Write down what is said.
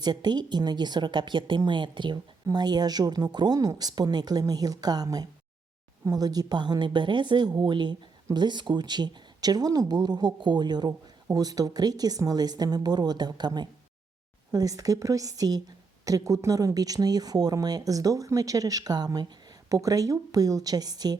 Іноді 45 метрів. Має ажурну крону з пониклими гілками. Молоді пагони берези голі, блискучі, червоно-бурого кольору, густо вкриті смолистими бородавками. Листки прості, трикутно-ромбічної форми, з довгими черешками, по краю пилчасті.